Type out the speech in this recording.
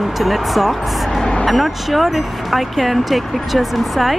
To knit socks. I'm not sure if I can take pictures inside.